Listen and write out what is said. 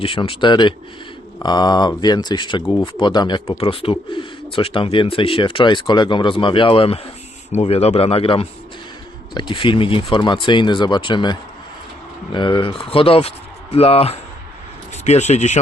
54, a więcej szczegółów podam, jak po prostu coś tam więcej się. Wczoraj z kolegą rozmawiałem, mówię, dobra, nagram taki filmik informacyjny, zobaczymy. Hodowla z pierwszej dziesiątki.